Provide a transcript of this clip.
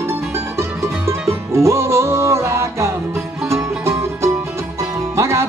Oh, Lord, I got 'em. My God.